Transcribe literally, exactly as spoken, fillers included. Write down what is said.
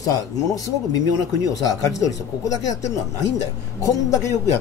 さ、ものすごく微妙な国をさ、舵取りしてここだけやってるのはないんだよ。こんだけよくや。